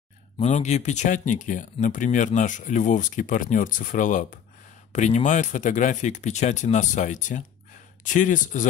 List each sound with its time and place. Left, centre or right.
0.4 s speech: left